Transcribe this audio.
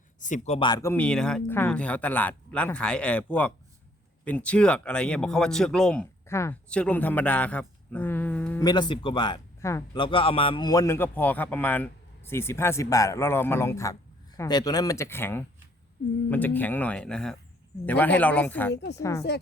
10 กว่าบาทก็มีนะฮะ ค่ะ อยู่แถวตลาดร้านขายพวกเป็นเชือกอะไรเงี้ยบอกเขาว่าเชือกล่ม ค่ะ เชือกล่มธรรมดาครับนะ อืม เม็ดละ10 กว่าบาท ค่ะ เราก็เอามาม้วนหนึ่งก็พอครับประมาณ 40-50 บาทแล้วเรามาลองถัก ค่ะ แต่ตัวนั้นมันจะแข็ง มันจะแข็งหน่อยนะฮะแต่ว่าให้เราลองถัก ก็ซื้อเสื้อ